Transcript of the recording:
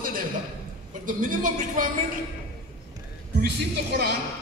Developed. But the minimum requirement to receive the Quran.